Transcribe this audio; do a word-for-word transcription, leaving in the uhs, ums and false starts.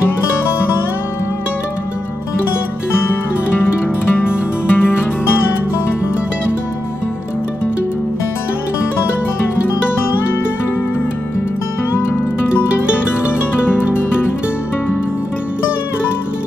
(no speech)